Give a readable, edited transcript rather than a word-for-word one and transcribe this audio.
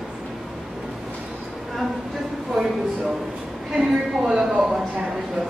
Just before you do so, can you recall about what time it was?